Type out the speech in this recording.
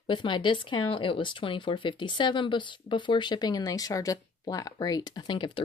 With my discount, it was $24.57 before shipping, and they charge a flat rate, I think, of